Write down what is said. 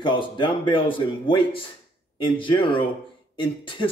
Because dumbbells and weights in general intensify.